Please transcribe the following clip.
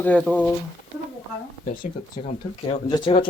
에도 들어볼까요? 네, 싱크 제가 한번 틀게요. 이제 제가.